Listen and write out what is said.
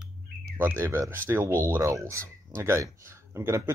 Whatever, steel wool rolls. Okay, I'm going to put